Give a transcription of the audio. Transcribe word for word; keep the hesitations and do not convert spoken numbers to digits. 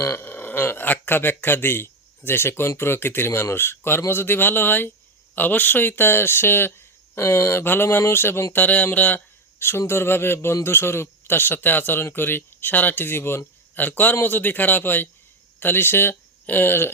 আখ্যা ব্যাখ্যা দিই যে সে কোন প্রকৃতির মানুষ। কর্ম যদি ভালো হয়, অবশ্যই তা সে ভালো মানুষ এবং তারে আমরা সুন্দরভাবে বন্ধুস্বরূপ তার সাথে আচরণ করি সারাটি জীবন। আর কর্ম যদি খারাপ হয়, তাহলে সে।